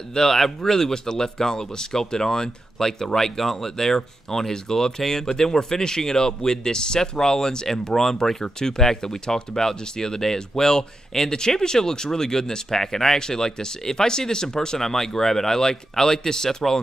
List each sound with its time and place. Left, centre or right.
0.1 s speech: centre